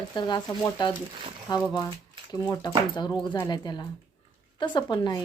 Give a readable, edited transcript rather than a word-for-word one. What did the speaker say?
तर असा मोठा हा बाबा की मोठा कोणता रोग झाला त्याला, तसं पण नाही.